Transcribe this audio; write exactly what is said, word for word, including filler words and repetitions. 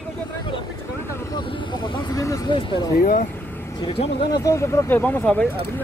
Yo traigo la pinche camioneta, no puedo subir como están subiendo esos güeyes, pero Sí, va. Si le echamos ganas todos, yo creo que vamos a ver, abrir.